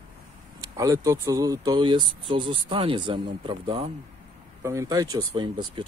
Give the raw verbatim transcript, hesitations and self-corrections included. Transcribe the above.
Ale to, co, to jest, co zostanie ze mną, prawda? Pamiętajcie o swoim bezpieczeństwie.